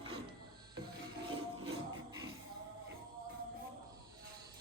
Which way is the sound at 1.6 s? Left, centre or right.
Centre.